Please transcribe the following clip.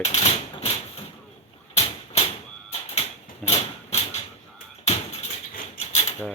นะครับ ก็